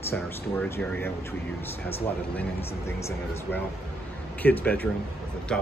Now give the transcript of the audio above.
Center storage area, which we use, has a lot of linens and things in it as well. Kids' bedroom with a